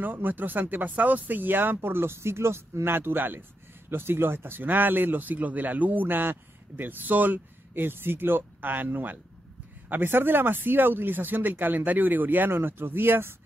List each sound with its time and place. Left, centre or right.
0.0 s a man's voice: right